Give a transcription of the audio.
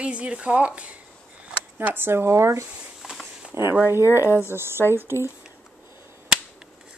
Easy to cock, not so hard. And right here as a safety.